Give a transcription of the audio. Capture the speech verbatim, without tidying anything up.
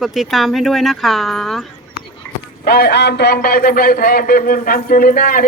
กดติดตามให้ด้วยนะคะ ใบอามทองใบกำไรทองเป็นเงินทางจูลิน่า